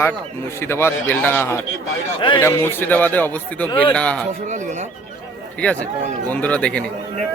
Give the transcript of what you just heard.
হাট মুর্শিদাবাদ বেলডাঙ্গা হাট, এটা মুর্শিদাবাদে অবস্থিত বেলডাঙ্গা হাট, ঠিক আছে বন্ধুরা দেখে নিন।